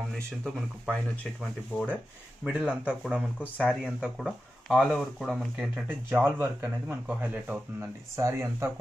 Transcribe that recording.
కాంబినేషన్తో మనకు పైన వచ్చేటువంటి బోర్డర్, మిడిల్ అంతా కూడా మనకు శారీ అంతా కూడా ఆల్ ఓవర్ కూడా మనకి ఏంటంటే జాల్ వర్క్ అనేది మనకు హైలైట్ అవుతుందండి. శారీ అంతా.